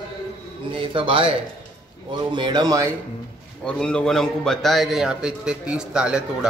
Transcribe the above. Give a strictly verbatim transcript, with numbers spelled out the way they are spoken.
ये सब आए और वो मैडम आई और उन लोगों ने हमको बताया कि यहाँ पे इतने तीस ताले तोड़ा।